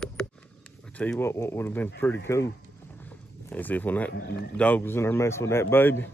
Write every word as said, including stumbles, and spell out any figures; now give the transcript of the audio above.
I tell you what, what would have been pretty cool is if when that dog was in there messing with that baby,